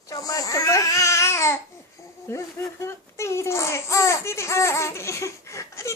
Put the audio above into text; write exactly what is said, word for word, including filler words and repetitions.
ชอบมากชอบมาก